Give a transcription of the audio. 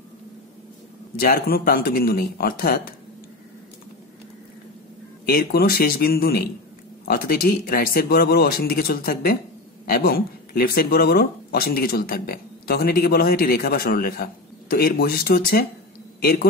যার কোনো প্রান্তবিন্দু নেই, অর্থাৎ এর কোনো শেষ বিন্দু নেই, অর্থাৎ এটি রাইট সাইড বরাবর অসীম দিকে চলতে থাকবে এবং লেফট সাইড বরাবরও অসীম দিকে চলতে থাকবে, তখন এটিকে বলা হয় এটি রেখা বা সরলরেখা। তো এর বৈশিষ্ট্য হচ্ছে এর